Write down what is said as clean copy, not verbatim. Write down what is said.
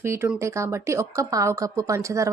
Sweet ఉంటాయి కాబట్టి ఒక్క పావు కప్పు పంచదార.